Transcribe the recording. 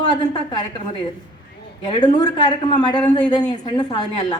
ಆದಂಥ ಕಾರ್ಯಕ್ರಮ ಇದೆ. 200 ಕಾರ್ಯಕ್ರಮ ಮಾಡ್ಯಾರಂದ್ರೆ ಇದೇನು ಸಣ್ಣ ಸಾಧನೆ ಅಲ್ಲ.